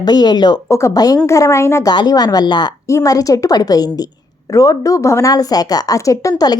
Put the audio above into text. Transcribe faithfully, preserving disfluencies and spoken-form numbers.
డెబ్బై ఏడులో ఒక భయంకరమైన గాలివాన వల్ల ఈ మర్రి చెట్టు పడిపోయింది. రోడ్డు భవనాల శాఖ ఆ చెట్టును తొలగి.